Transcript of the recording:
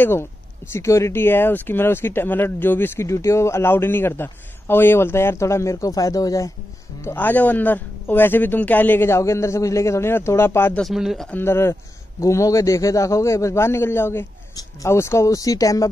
देखो सिक्योरिटी है उसकी, मतलब जो भी उसकी ड्यूटी है वो अलाउड नहीं करता। और वो ये बोलता है यार थोड़ा मेरे को फायदा हो जाए तो आ जाओ अंदर। और वैसे भी तुम क्या लेके जाओगे अंदर से, कुछ लेके थोड़ी ना, थोड़ा 5-10 मिनट अंदर घूमोगे, देखे दाखोगे, बस बाहर निकल जाओगे। अब उसका उसी टाइम में।